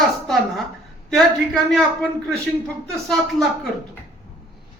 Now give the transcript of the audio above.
असताना त्या ठिकाणी आपण क्रशिंग फक्त 7 लाख करतो.